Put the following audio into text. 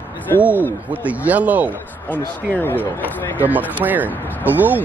Ooh, with the yellow on the steering wheel, the McLaren blue.